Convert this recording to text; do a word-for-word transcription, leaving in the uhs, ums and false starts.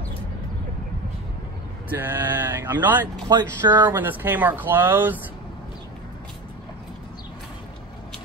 Dang, I'm not quite sure when this Kmart closed.